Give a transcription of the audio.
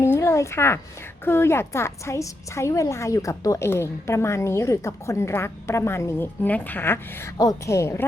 นี้เลยค่ะ คืออยากจะใช้เวลาอยู่กับตัวเองประมาณนี้หรือกับคนรักประมาณนี้นะคะ โอเค